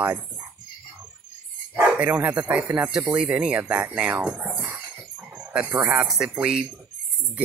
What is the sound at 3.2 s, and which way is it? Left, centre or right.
Speech, centre.